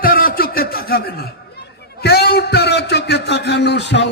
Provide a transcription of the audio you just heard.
তারা চোখে তাকাবে না, কেউ তারা চোখে তাকানো।